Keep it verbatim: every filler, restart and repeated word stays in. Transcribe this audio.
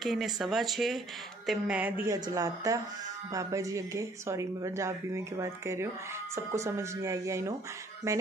ने सवा छः ते मैं दिया जलाता बाबा जी अगे। सॉरी, मैं पंजाबी में की बात कर रही हूँ, सबको समझ नहीं आएगी, I know. मैंने।